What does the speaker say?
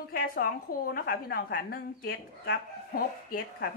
แค่สองคู่เนาะค่ะพี่น้องค่ะ 17 กับ 67 ค่ะ